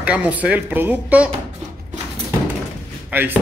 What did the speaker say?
Sacamos el producto. Ahí está.